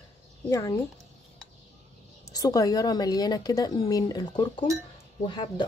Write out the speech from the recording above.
يعني صغيرة مليانة كده من الكركم، وهبدأ.